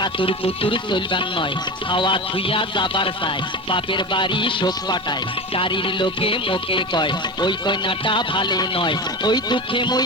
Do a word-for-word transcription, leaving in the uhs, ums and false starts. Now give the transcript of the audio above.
কাতুর কুতুর চলবার নয়, হাওয়া থুইয়া যাবার চায়, বাপের বাড়ি শোক পাটায়, গাড়ির লোকে মোকে কয় ওই কন্যাটা ভালে নয়, ওই দুঃখে মুই।